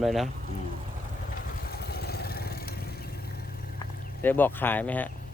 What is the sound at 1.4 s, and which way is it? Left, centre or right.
Vehicle, left.